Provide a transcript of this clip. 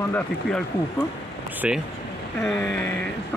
Andati qui al CUP. Sì.